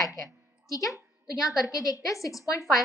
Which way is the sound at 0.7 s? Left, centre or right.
Left.